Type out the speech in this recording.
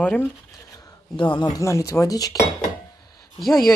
Да, надо налить водички. Я